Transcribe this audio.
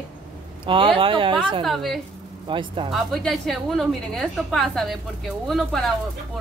Ah, esto vaya, pasa, ve. Ahí está. Ah, pues ya eché uno, miren, esto pasa, ve, porque uno por